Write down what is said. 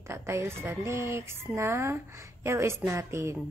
Tayo sa next na LS natin.